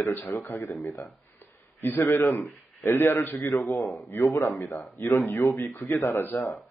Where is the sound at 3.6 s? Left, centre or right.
Left.